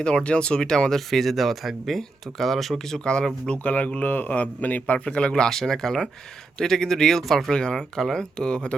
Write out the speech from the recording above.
কিন্তু অরিজিনাল ছবিটা আমাদের পেজে দেওয়া থাকবে। তো কালার আসলে কিছু কালার ব্লু কালারগুলো মানে পার্পল কালারগুলো আসে না কালার, তো এটা কিন্তু real purple colour. তো হয়তো।